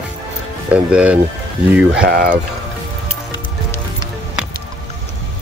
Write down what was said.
And then you have